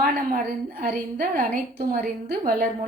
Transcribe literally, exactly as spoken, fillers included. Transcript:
வானம் அறி அறிந்த அனைத்தும் அறிந்து வளர்மொழி.